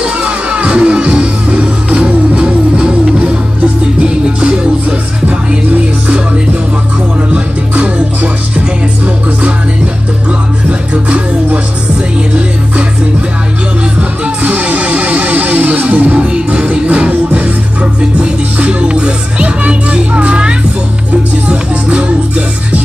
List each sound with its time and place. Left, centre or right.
0.0 s music: right
8.5 s music: right
11.1 s music: right
14.2 s music: right
16.3 s music: right